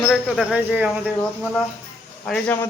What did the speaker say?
আমাদেরকেও দেখায় যে আমাদের রথমেলা। আর এই যে আমাদের।